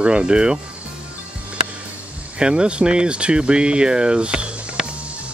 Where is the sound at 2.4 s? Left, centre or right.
Right.